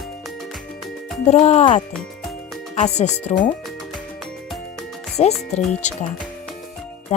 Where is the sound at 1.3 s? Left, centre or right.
Left.